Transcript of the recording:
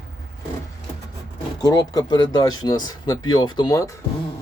Коробка передач у нас напівавтомат.